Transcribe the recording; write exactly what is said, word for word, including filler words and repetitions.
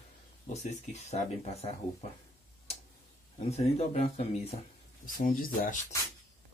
Vocês que sabem passar roupa. Eu não sei nem dobrar uma camisa. Eu sou um desastre.